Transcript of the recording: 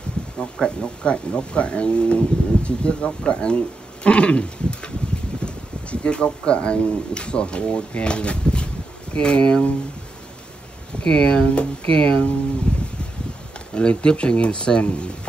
Góc cạnh, góc cạnh, góc cạnh, chi tiết góc cạnh, chi tiết góc cạnh. Sỏi ôi, keng keng keng keng. Lên tiếp cho anh em xem.